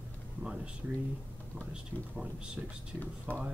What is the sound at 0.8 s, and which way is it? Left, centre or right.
Speech, centre.